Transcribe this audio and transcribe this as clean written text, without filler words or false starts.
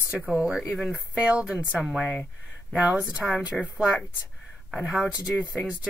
Obstacle or even failed in some way. Now is the time to reflect on how to do things